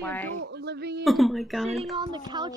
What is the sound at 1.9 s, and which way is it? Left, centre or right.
Speech, centre.